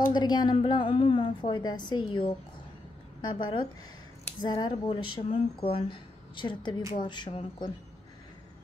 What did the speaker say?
Oldirganim bilan umuman foydasi yo'q. Наоборот, zarar bo'lishi mumkin, chiritib yuborishi mumkin.